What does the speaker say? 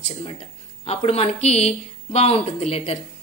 అనమాట. అప్పుడు మనకి బాగుంటుంది లెటర్.